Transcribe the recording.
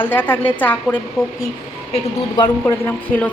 দেওয়া থাকলে চা করে হোক কি একটু দুধ গরম করে দিলাম, খেলো।